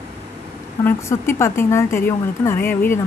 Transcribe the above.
நம்மளுக்கு சுற்றி பார்த்தீங்கன்னா தெரியும் உங்களுக்கு நிறைய வீடு.